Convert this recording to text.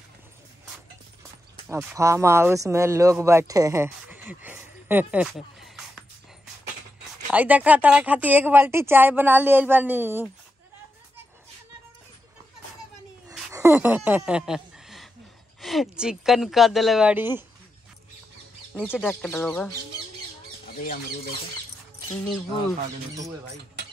अब farm house में लोग बैठे हैं। आई देखा तारा खातिर एक बाल्टी चाय बना ले बानी। चिकन का दिले बाड़ी। नीचे ढक के डलोगा। अबे अमरूद है क्या? नींबू।